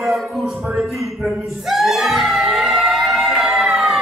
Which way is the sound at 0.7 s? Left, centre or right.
Centre.